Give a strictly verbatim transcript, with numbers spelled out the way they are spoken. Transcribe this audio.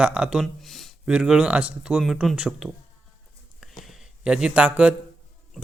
आतून विरघळून अस्तित्व मिटून शकतो. याची ताकद.